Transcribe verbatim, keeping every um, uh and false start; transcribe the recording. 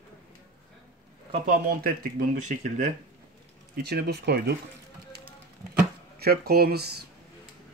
Kapağı monte ettik bunu bu şekilde. İçine buz koyduk. Çöp kovamız.